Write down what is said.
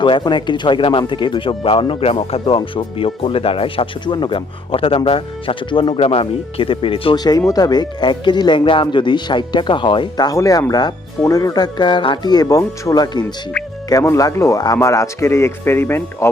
তো এখন 1 কেজি 6 গ্রাম আম থেকে 252 গ্রাম অখাদ্য অংশ বিয়োগ করলে দাঁড়ায় 754 গ্রাম, অর্থাৎ আমরা 754 গ্রাম আমই খেতে পেরেছি। তো সেই মোতাবেক 1 কেজি ল্যাংড়া আম যদি 60 টাকা হয়, তাহলে আমরা 15 টাকার আটি এবং ছোলা কিনছি। কেমন লাগলো আমার আজকের এই এক্সপেরিমেন্ট?